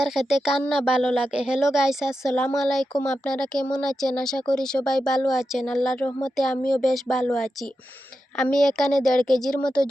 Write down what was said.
খেতে কার না ভালো লাগে। হ্যালো গাইস, আসসালামু আলাইকুম। আপনারা কেমন আছেন? আশা করি সবাই ভালো আছেন। আল্লাহর রহমতে আমিও বেশ ভালো আছি। আমি এখানে 1.5 কেজির মতো।